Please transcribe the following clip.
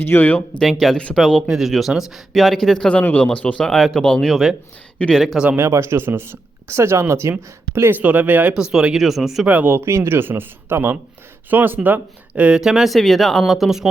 Videoyu denk geldik. Superwalk nedir diyorsanız bir hareket et kazan uygulaması dostlar. Ayakkabı alınıyor ve yürüyerek kazanmaya başlıyorsunuz. Kısaca anlatayım. Play Store'a veya Apple Store'a giriyorsunuz. Superwalk'u indiriyorsunuz. Tamam. Sonrasında temel seviyede anlattığımız